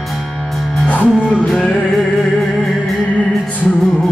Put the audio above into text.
Who lay to.